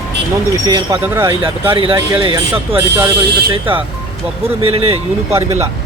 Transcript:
ಇನ್ನೊಂದು ವಿಷಯ ಏನಪ್ಪ ಅಂತಂದ್ರೆ, ಇಲ್ಲಿ ಅಬಕಾರಿ ಇಲಾಖೆಯಲ್ಲಿ 8-10 ಅಧಿಕಾರಿಗಳು ಇದ್ರ ಸಹಿತ ಒಬ್ಬರ ಮೇಲೇ ಯೂನಿಫಾರ್ಮ್ ಇಲ್ಲ.